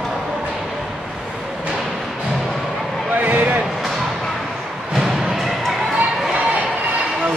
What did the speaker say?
Play, Hayden.